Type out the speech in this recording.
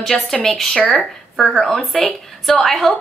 just to make sure for her own sake. So I hope